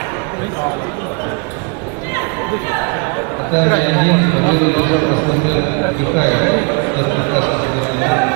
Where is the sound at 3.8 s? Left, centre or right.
Left.